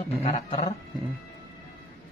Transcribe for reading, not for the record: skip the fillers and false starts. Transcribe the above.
Berkarakter.